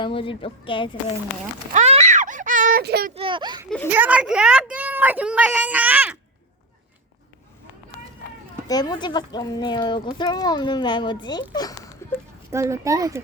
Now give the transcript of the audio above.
메모지 몇 개 들어있네요. 아! 아, 재밌어요. 내가 제일 아끼는 걸 준 거잖아! 메모지밖에 없네요. 이거 쓸모없는 메모지. 이걸로 때려줄.